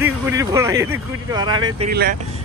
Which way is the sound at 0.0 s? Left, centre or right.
Centre.